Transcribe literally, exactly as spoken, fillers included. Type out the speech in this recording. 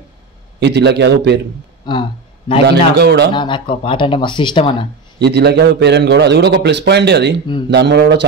ఈ తిలక్ యాదవ్ పేరు. ఆ, నాకు దాని వెనుక కూడా- నా- నాకు ఆ పాట అంటే మస్తు ఇష్టం అన్న. ఈ తిలక్ యాదవ్ పేరు అని కూడా అది కూడా ఒక ప్లస్ పాయింట్ అది. దానివల్ల కూడా.